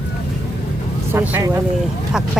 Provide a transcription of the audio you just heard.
สวยๆเลย ผักแ